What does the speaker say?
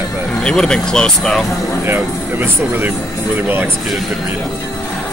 But It would have been close though. Yeah, it was still really, really well executed. Good read.